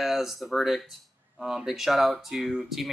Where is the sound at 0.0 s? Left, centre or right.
Centre.